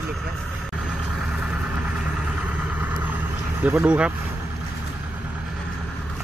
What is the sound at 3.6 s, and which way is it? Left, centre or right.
Speech, right.